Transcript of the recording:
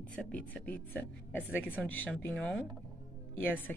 Pizza, pizza, pizza. Essas aqui são de champignon. E essa